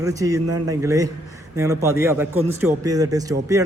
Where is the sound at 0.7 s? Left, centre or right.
Centre.